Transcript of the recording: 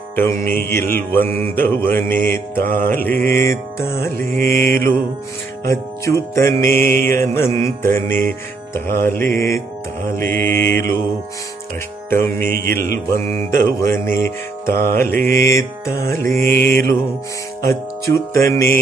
அஷ்டமியில் வந்தவனே தாலே தாலேலோ, அச்சுதனே அனந்தனே தாலே தாலேலோ. அஷ்டமியில் வந்தவனே தாலே தாலேலோ, அச்சுதனே.